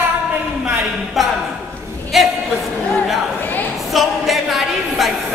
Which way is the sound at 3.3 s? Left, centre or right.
Left.